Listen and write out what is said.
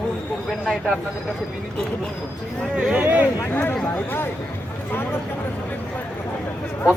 করবেন না, এটা আপনাদের কাছে বিনীত অনুরোধ করছি।